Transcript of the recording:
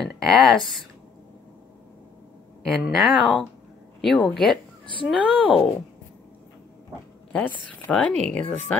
An S. And now you will get snow. That's funny because the sun.